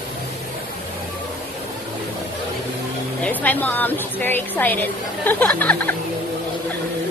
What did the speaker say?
There's my mom. She's very excited.